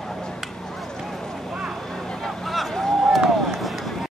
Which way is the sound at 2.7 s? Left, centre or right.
Centre.